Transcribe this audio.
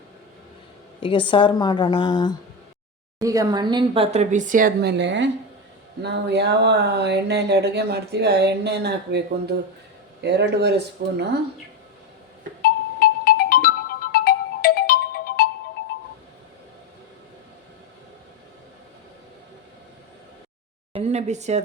ಈಗ ಸಾರು ಮಾಡೋಣ. ಈಗ ಮಣ್ಣಿನ ಪಾತ್ರೆ ಬಿಸಿ ಆದಮೇಲೆ ನಾವು ಯಾವ ಎಣ್ಣೆಯಲ್ಲಿ ಅಡುಗೆ ಮಾಡ್ತೀವಿ ಆ ಎಣ್ಣೆಯನ್ನು ಹಾಕಬೇಕು. ಒಂದು 2.5 ಸ್ಪೂನು. ಎಣ್ಣೆ ಬಿಸಿ.